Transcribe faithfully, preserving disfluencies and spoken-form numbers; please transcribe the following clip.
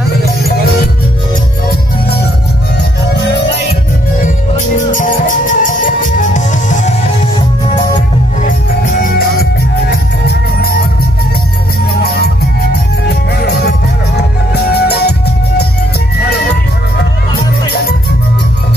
(no speech)